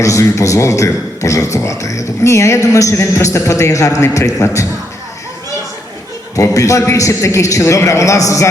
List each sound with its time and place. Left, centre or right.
0.0 s a man's voice: left
6.3 s a man's voice: left